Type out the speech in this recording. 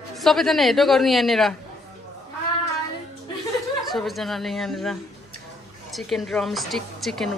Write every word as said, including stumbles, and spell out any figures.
सबैजना हेलो गर्नु यहाँनिर। सबैजनाले यहाँनिर chicken drum stick, chicken.